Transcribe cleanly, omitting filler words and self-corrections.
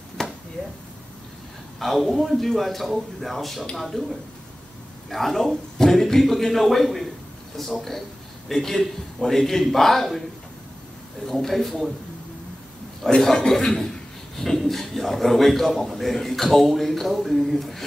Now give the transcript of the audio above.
Yeah. I warned you, I told you, thou shalt not do it. Now I know plenty of people getting away with it. It's okay. They getting by with it. They're going to pay for it. Are y'all with me? Y'all better wake up. I'm going to let it get colder and colder in here.